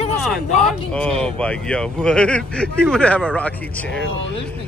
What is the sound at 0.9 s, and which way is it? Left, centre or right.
Speech, centre.